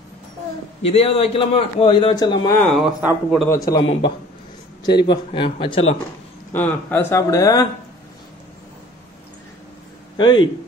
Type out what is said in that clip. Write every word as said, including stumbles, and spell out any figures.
இதையாவது வைக்கலாமா? ஓ, இதை வச்சிடலாமா? ஓ, சாப்பிட்டு போட்டதை வச்சிடலாமாப்பா. சரிப்பா, ஆ வச்சிடலாம். ஆ, அதை சாப்பிடு. ஏய்.